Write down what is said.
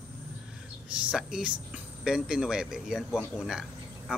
6:29, yan po ang una. Ang